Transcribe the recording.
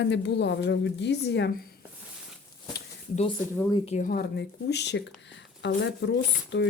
Мене була вже лудізія, досить великий гарний кущик, але просто